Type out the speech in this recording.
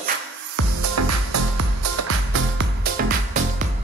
(no speech)